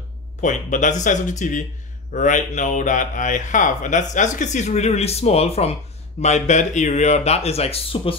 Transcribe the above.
point. But that's the size of the TV right now that I have. And that's, as you can see, it's really, really small from my bed area. That is like super,